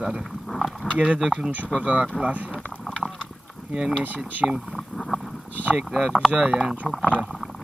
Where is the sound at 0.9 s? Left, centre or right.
Right.